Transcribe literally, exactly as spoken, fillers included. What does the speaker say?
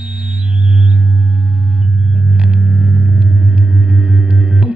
(no speech)